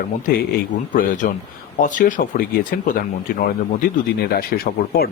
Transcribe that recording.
মধ্যে এই গুণ প্রয়োজন। অস্ট্রিয়া সফরে গিয়েছেন প্রধানমন্ত্রী নরেন্দ্র মোদী। দুদিনের রাশিয়া সফর পর।